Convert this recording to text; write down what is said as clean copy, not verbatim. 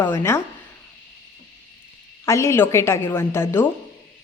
ಭವನ ಅಲ್ಲಿ ಲೊಕೇಟ್ ಆಗಿರುವಂಥದ್ದು.